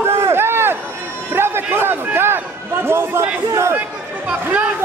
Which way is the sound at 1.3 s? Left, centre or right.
Right.